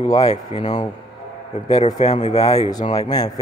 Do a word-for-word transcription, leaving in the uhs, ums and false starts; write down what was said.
Life, you know, with better family values. I'm like, man,